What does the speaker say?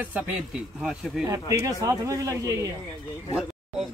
सफेद थी। हाँ सफेद। हैप्पी के साथ में भी लग जाएगी।